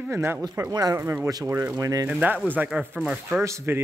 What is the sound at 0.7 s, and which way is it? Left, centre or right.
Speech, right.